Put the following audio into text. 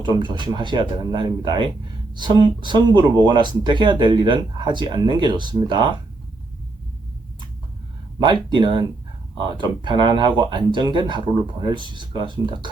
좀 조심하셔야 되는 날입니다. 승부를 보거나 선택해야 될 일은 하지 않는 게 좋습니다. 말띠는 좀 편안하고 안정된 하루를 보낼 수 있을 것 같습니다.